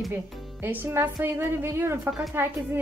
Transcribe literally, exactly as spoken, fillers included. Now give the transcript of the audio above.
Gibi. E, şimdi ben sayıları veriyorum fakat herkesin